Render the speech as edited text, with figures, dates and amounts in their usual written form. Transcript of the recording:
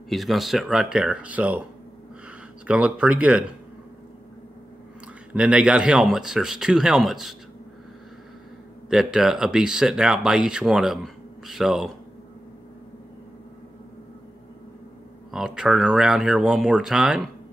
He's going to sit right there. So it's going to look pretty good. And then they got helmets. There's two helmets that will be sitting out by each one of them. So I'll turn it around here one more time.